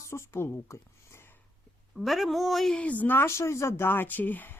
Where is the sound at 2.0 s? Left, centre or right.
Centre.